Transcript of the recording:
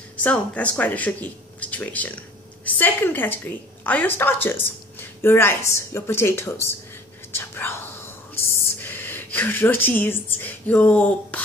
So that's quite a tricky situation. Second category are your starches. Your rice, your potatoes, your chip rolls, your rotis, your